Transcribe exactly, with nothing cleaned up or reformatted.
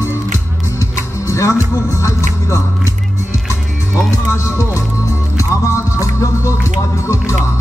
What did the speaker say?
대한민국 화이팅입니다. 건강하시고 아마 점점 더 좋아질 겁니다.